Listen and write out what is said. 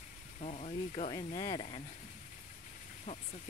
What have you got in there then? Lots of